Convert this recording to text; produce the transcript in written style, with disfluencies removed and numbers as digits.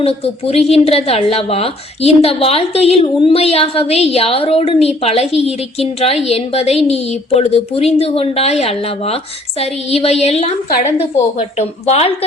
உனக்கு புரிகின்றது அல்லவா? இந்த வாழ்க்கையில் உண்மையாகவே யாரோடு நீ பழகி இருக்கின்றாய் என்பதை நீ இப்பொழுது புரிந்து கொண்டாய் அல்லவா? சரி, இவையெல்லாம் கடந்து போகட்டும். வாழ்க்கை.